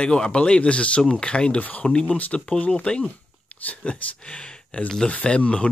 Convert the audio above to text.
There you go. I believe this is some kind of Honey Munster puzzle thing. There's LeFemme